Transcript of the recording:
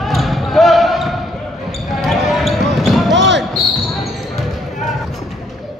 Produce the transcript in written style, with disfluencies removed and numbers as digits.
Run!